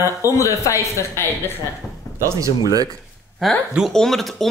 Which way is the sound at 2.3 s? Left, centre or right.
Right.